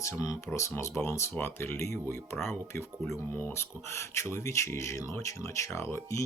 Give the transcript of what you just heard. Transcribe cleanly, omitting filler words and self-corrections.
Цьому ми просимо збалансувати ліву і праву півкулю мозку, чоловіче і жіноче начало, інь.